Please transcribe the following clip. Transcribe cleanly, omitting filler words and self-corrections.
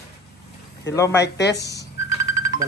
Hello, mic test.